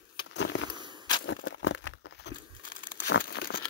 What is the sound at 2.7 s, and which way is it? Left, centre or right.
Crumpling, left.